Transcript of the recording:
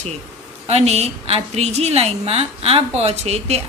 છે અને આ ત્રીજી લાઈનમાં આ પ છે તે.